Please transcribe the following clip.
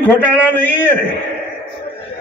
घोटाला नहीं है।